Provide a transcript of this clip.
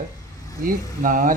ഈ 4.